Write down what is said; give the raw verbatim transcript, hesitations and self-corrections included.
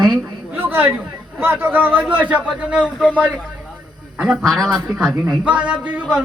નહીં. શું કર્યું? માં તો ખાવા જો શપથ ને હું તો મારી અરે ફાડા લાપસી ખાધી નહીં. મારા બીજું.